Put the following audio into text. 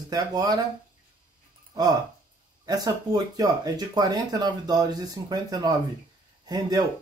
Até agora, ó, essa pool aqui, ó, é de 49 dólares e 59, rendeu.